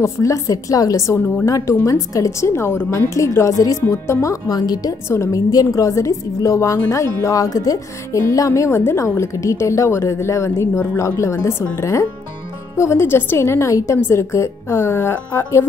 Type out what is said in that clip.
ஃபுல்லாக செட்டில் ஆகலை. So 1 or 2 months கழித்து நான் ஒரு மந்த்லி க்ராசரிஸ் மொத்தமாக வாங்கிட்டு, ஸோ நம்ம இந்தியன் க்ராசரிஸ் இவ்வளோ வாங்கினா இவ்வளோ ஆகுது எல்லாமே வந்து நான் உங்களுக்கு டீட்டெயில்டாக ஒரு இதில் வந்து இன்னொரு vlogல வந்து சொல்கிறேன். இப்போ வந்து ஜஸ்ட் என்னென்ன ஐட்டம்ஸ் இருக்குது, எவ்வளோ.